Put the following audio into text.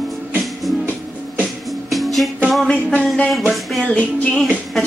She told me her name was Billie Jean, and